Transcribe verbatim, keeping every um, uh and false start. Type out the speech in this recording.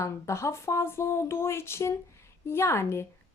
Daha fazla olduğu için, yani.